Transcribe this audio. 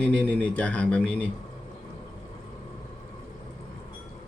นี่จะห่างแบบนี้นี่